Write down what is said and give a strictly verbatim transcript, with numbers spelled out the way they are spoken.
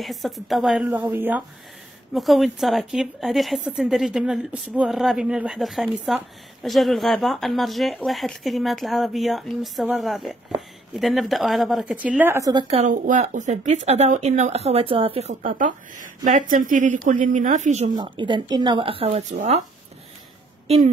حصة الظواهر اللغوية، مكون التراكيب. هذه الحصة تندرج ضمن الأسبوع الرابع من الوحدة الخامسة، مجال الغابة، المرجع واحد الكلمات العربية للمستوى الرابع. إذا نبدأ على بركة الله. أتذكر وأثبت، أضع إن وأخواتها في خطاطة مع التمثيل لكل منها في جملة. إذا إن وأخواتها، إن.